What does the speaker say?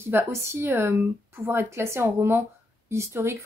Qui va aussi pouvoir être classé en roman historique.